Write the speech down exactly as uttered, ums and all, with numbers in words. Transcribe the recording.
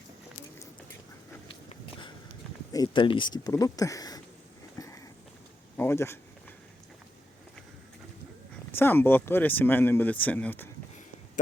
Італійські продукти. Одяг. Це амбулаторія сімейної медицини. От.